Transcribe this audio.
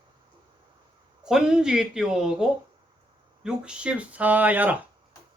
곤지 띄우고 64야라.